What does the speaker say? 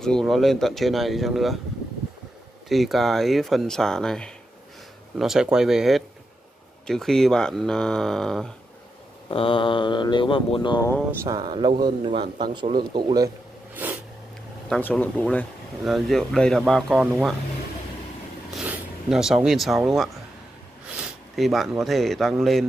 Dù nó lên tận trên này đi chăng nữa thì cái phần xả này nó sẽ quay về hết. Trừ khi bạn nếu mà muốn nó xả lâu hơn thì bạn tăng số lượng tụ lên, tăng số lượng tụ lên. Là đây là ba con đúng không ạ? Là 6.600 đúng không ạ? Thì bạn có thể tăng lên.